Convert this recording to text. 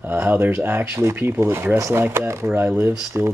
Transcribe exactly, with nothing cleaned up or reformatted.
Uh, how there's actually people that dress like that where I live still.